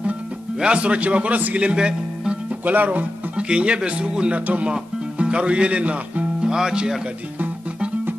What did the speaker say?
O y'a sɔrɔ cɛbakɔrɔ sigilen bɛ gala rɔ k'i ɲɛ bɛn suruku natɔ ma karo yelen na. Aa, cɛya ka di.